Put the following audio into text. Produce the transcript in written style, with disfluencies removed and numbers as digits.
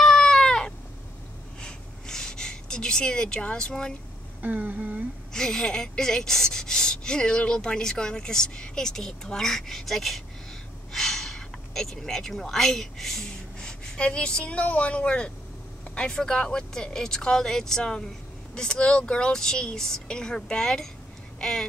Did you see the Jaws one? Mm-hmm. It's like the little bunny's going like this. I used to hate the water. It's like, I can imagine why. Have you seen the one where I forgot what it's called? It's this little girl, she's in her bed and